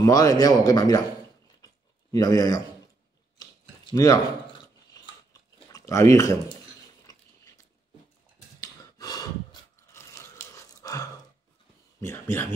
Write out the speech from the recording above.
Madre mía, cómo quema, mira. Mira, mira, mira. Mira. La Virgen. Mira, mira, mira.